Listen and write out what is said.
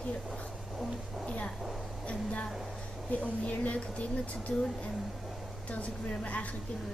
Hier, om hier leuke dingen te doen en dat ik weer eigenlijk in mijn